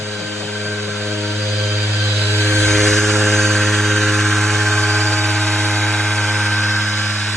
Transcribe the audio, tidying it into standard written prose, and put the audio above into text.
(no speech)